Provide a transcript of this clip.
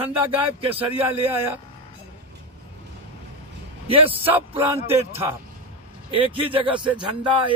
झंडा गायब, केसरिया ले आया। ये सब प्लांटेड था, एक ही जगह से झंडा,